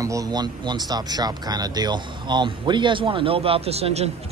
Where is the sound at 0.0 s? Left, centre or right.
Centre.